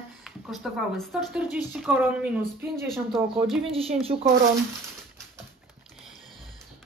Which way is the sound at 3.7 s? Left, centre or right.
Right.